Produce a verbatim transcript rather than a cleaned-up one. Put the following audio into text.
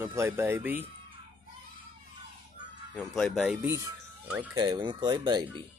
Wanna play baby? You wanna play baby? Okay, we can play baby.